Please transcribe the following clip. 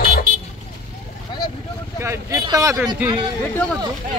ଗୀତ ବାଜୁନି। ଭିଡିଓ କରୁଛୁ।